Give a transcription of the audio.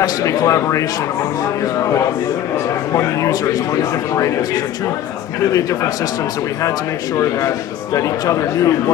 Has to be collaboration among the users, among the different radios. These are two completely different systems, and we had to make sure that each other knew.